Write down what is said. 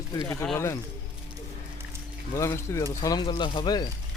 মিস্ত্রি কিছু বলেন, বলা মিস্ত্রি এত সরম করলে হবে?